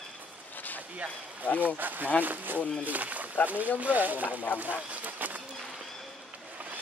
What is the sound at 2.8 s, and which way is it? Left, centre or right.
Speech, right.